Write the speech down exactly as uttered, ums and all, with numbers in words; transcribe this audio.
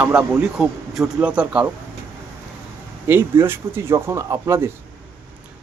আমরা বলি খুব জটিলতার কারক। এই বৃহস্পতি যখন আপনাদের